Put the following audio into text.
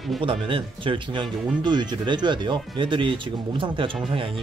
오고 나면은 제일 중요한 게 온도 유지를 해줘야 돼요. 얘들이 지금 몸 상태가 정상이 아니기